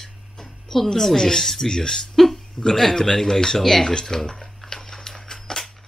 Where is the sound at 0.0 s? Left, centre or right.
Centre.